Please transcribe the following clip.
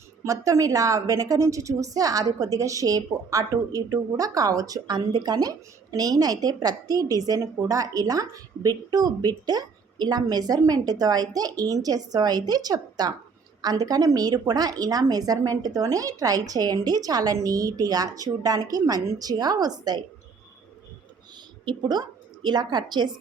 మొత్తం ఇలా వెనక నుంచి చూస్తే అది కొద్దిగా షేపు అటు ఇటు కూడా కావచ్చు. అందుకని నేనైతే ప్రతి డిజైన్ కూడా ఇలా bit to bit ఇలా మెజర్మెంట్తో అయితే ఏం చేస్తో అయితే చెప్తా. అందుకని మీరు కూడా ఇలా మెజర్మెంట్తోనే ట్రై చేయండి, చాలా నీట్గా చూడ్డానికి మంచిగా వస్తాయి. ఇప్పుడు ఇలా కట్ చేసి.